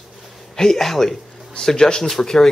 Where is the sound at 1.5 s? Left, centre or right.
Centre.